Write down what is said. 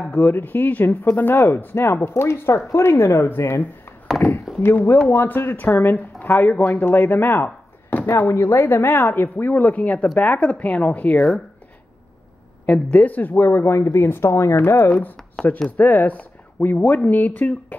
Good adhesion for the nodes. Now, before you start putting the nodes in, you will want to determine how you're going to lay them out. Now, when you lay them out, if we were looking at the back of the panel here, and this is where we're going to be installing our nodes, such as this, we would need to